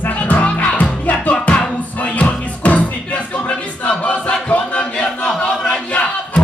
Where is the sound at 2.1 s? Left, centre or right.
Left.